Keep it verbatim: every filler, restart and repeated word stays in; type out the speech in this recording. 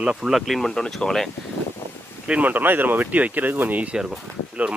நல்லா ஃபுல்லாக க்ளீன் பண்ணிட்டோம்னு வச்சுக்கோங்களேன். க்ளீன் பண்ணிட்டோம்னா இதை நம்ம வெட்டி வைக்கிறதுக்கு கொஞ்சம் ஈஸியாக இருக்கும். இல்லை ஒரு.